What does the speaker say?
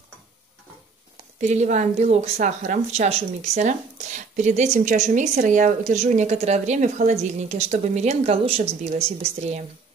Переливаем белок с сахаром в чашу миксера. Перед этим чашу миксера я держу некоторое время в холодильнике, чтобы меренга лучше взбилась и быстрее.